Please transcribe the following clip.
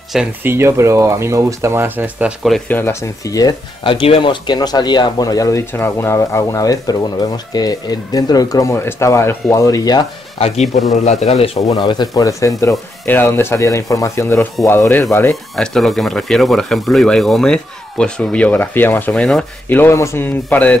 Sencillo, pero a mí me gusta más en estas colecciones la sencillez. Aquí vemos que no salía, bueno, ya lo he dicho en alguna vez, pero bueno, vemos que dentro del cromo estaba el jugador y ya. Aquí por los laterales, o bueno, a veces por el centro, era donde salía la información de los jugadores, ¿vale? A esto es lo que me refiero, por ejemplo, Ibai Gómez, pues su biografía más o menos. Y luego vemos un par de